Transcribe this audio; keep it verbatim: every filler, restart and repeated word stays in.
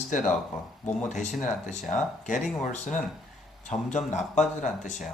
Instead of, 뭐뭐 대신이라는 뜻이야. Getting worse는 점점 나빠지라는 뜻이에요.